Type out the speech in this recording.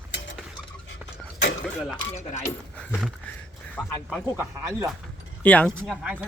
เบิดละละยังกระได ปะอันบางคู่กับหายเหรอ อิหยัง ยังหายใช้